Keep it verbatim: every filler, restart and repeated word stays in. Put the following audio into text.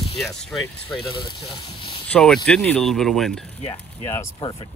Yeah, straight, straight under the chest. So it did need a little bit of wind. Yeah, yeah, that was perfect.